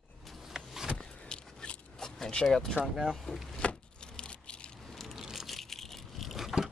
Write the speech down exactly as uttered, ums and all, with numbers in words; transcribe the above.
And check out the trunk now.